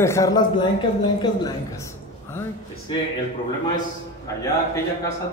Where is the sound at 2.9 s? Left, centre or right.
Centre.